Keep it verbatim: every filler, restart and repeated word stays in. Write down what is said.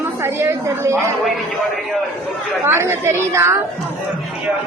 சரியாவே தெரியலையே. பாருங்க, தெரியுதா?